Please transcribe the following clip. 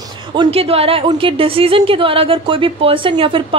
उनके द्वारा, उनके डिसीजन के द्वारा अगर कोई भी पर्सन या फिर